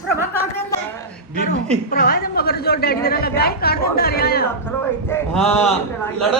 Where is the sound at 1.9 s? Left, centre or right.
Left.